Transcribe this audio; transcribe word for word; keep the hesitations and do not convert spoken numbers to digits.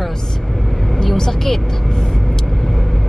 Yung sakit.